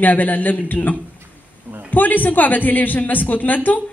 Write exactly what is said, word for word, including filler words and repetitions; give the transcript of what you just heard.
የሚያበላን ለምንድን ነው? ፖሊስ እንኳ በቴሌቪዥን መስኮት መጥቶ።